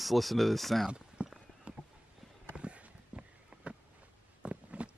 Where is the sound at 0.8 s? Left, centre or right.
Centre.